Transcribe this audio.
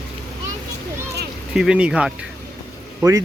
Triveni Ghat.